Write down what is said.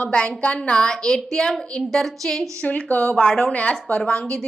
बँकांना ATM interchange शुल्क वाढवण्यास परवानगी.